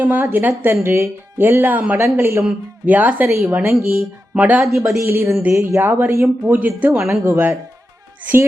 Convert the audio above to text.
தினத்தன்று எல்லா மடங்களிலும் வியாசரை வணங்கி மடாதிபதியிலிருந்து யாவரையும் பூஜித்து வணங்குவர்.